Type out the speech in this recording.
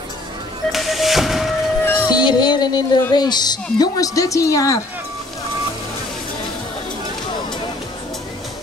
Vier heren in de race. Jongens 13 jaar.